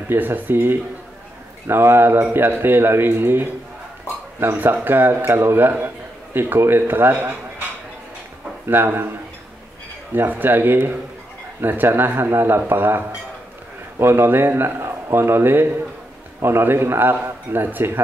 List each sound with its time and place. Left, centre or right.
0.1 s a man's voice: right
8.6 s a man's voice: right
10.1 s a man's voice: right